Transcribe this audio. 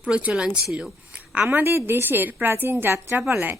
প্রচলন ছিল। আমাদের দেশের প্রাচীন যাত্রাপালায়।